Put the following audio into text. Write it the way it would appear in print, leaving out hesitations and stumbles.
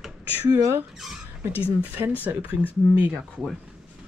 Tür mit diesem Fenster übrigens mega cool.